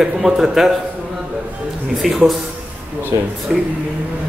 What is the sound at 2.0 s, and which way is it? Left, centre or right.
Speech, centre.